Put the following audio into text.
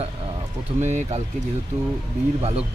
প্রথমে কালকে যেহেতু বীর বালক।